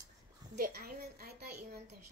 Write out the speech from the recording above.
I thought you meant the.